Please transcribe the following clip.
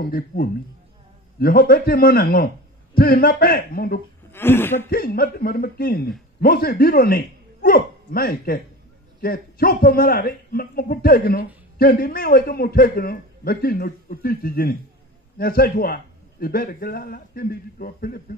Onge kuomi. Jehova itimo nang'o? Tim maber mondo tich makiny matimore makiny mosebiro ni ruoth mae keth. Keth chutho marari motegno kendo imiwa jomotegno makiny oti tijni. Nyasachwa ibed gi lala kendo iritowa pile pile.